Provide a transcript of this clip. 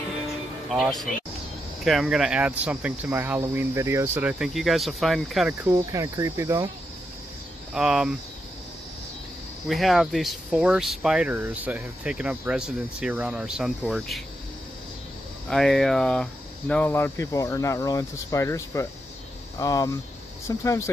Awesome. Okay, I'm gonna add something to my Halloween videos that I think you guys will find kind of cool, kind of creepy though. We have these four spiders that have taken up residency around our sunporch. I know a lot of people are not real into spiders, but sometimes they